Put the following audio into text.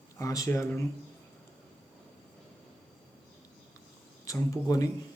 ఆశయాలను చంపుకొని.